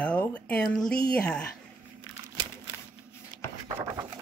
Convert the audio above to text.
And Leah.